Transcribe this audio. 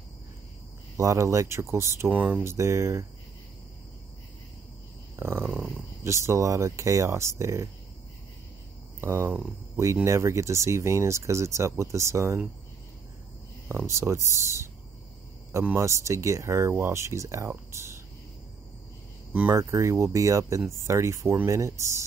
A lot of electrical storms there. Just a lot of chaos there. We never get to see Venus because it's up with the sun. So it's a must to get her while she's out. Mercury will be up in 34 minutes.